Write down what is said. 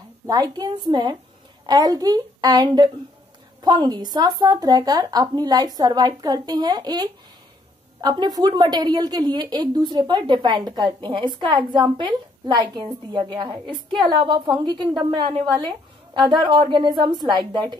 Lichens में algae and fungi साथ साथ रहकर अपनी लाइफ सर्वाइव करते हैं, एक अपने फूड मटेरियल के लिए एक दूसरे पर डिपेंड करते हैं। इसका एग्जाम्पल लाइकेंस दिया गया है। इसके अलावा फंगी किंगडम में आने वाले other organisms like that.